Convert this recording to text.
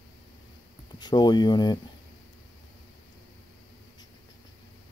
Control unit.